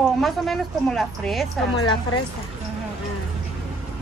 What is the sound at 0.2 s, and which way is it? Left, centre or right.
A woman's voice, centre.